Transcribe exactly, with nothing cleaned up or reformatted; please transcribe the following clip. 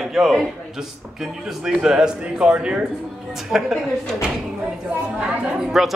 Yo, just can you just leave the S D card here? Well, good thing they're still keeping when the doors. Real talk.